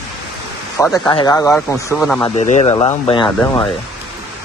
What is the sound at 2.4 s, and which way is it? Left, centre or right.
Speech, left.